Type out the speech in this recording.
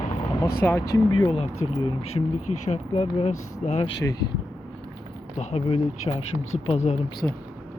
Ama sakin bir yol hatırlıyorum. Şimdiki şartlar biraz daha şey, daha böyle çarşımsı pazarımsı.